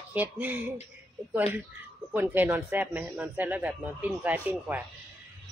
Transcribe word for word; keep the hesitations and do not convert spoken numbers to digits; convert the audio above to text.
เคล็ด ทุกคนทุกคนเคยนอนแซบไหมนอนแซบแล้วแบบนอนปิ้นซ้ายปิ้นขวา